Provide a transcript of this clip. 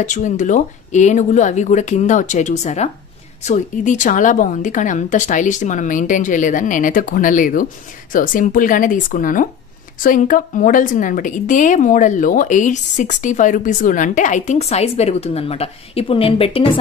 ఇందులో ఏనుగులు అవి కూడా కింద వచ్చాయి చూసారా. సో ఇది చాలా బాగుంది, కానీ అంత స్టైలిష్ మనం మెయింటైన్ చేయలేదని నేనైతే కొనలేదు. సో సింపుల్గానే తీసుకున్నాను. సో ఇంకా మోడల్స్ ఉన్నాయన్నమాట. ఇదే మోడల్లో 865 రూపీస్ కూడా, అంటే I think size పెరుగుతుంది అనమాట. ఇప్పుడు నేను పెట్టిన